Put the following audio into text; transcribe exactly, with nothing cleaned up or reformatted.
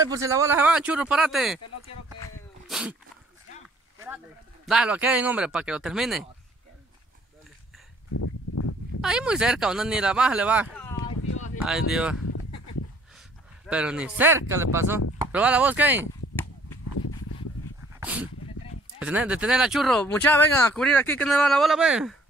Por si la bola se va, churro, parate. Dalo a Kevin, hombre, para que lo termine. Ahí muy cerca, no ni la baja le va. Ay, Dios. Pero ni cerca le pasó. Proba la voz, Kevin. Detener, detener a churro. Muchachos, vengan a cubrir aquí que no va la bola, pues.